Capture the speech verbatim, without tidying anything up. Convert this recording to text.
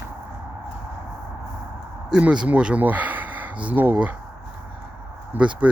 І ми зможемо знову безпечно.